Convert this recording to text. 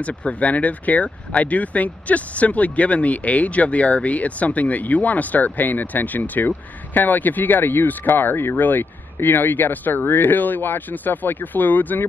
Of preventative care. I do think just simply given the age of the RV, it's something that you want to start paying attention to. Kind of like if you got a used car, you really, you got to start really watching stuff like your fluids and your